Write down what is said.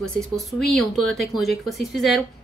Vocês possuíam, toda a tecnologia que vocês fizeram.